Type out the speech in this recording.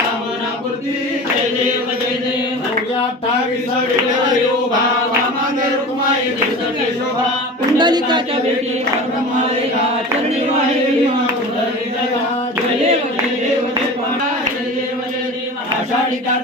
कामनापूर्ती जय देव जय देव. 28 विटेवरी उभा वामन रुक्माई दिसते शोभा. पुंडलिकाच्या भेटी परब्रह्मालेखा चरणी वाहे भीमा उदरी जगा. जय देव जय देव जय जय देव जय देव. आषाढी.